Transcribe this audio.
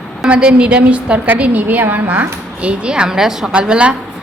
আমাদের নিরামিষ তরকারি নিবে আমার মা। এই যে আমরা সকালবেলা।